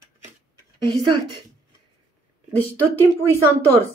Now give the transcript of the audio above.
Exact. Deci tot timpul i s-a întors.